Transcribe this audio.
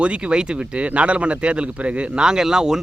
ஒதுக்கி வைத்து விட்டு நாடாளுமன்ற தேர்தலுக்கு பிறகு நாங்கள் எல்லாம்.